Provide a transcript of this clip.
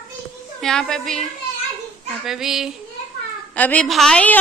यहाँ पे भी, यहाँ पे भी। अभी भाई।